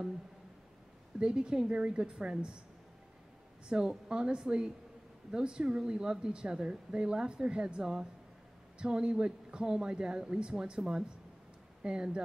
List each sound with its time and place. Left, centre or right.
1.2 s speech: centre
3.6 s speech: centre
11.8 s speech: centre